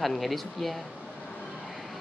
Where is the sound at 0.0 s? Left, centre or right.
Centre.